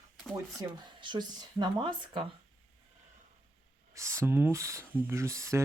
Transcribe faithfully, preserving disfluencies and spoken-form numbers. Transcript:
Потім щось намазка. Смус Брюссель.